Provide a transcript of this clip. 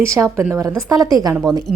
Shop എന്ന് പറയുന്ന സ്ഥലത്തേക്കാണ് പോകുന്നത്.